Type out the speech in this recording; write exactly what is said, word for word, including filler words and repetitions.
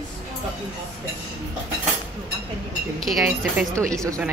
Okay guys, the pesto is also nice.